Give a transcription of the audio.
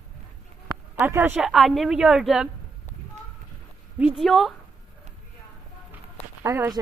Arkadaşlar, annemi gördüm. Video. Arkadaşlar.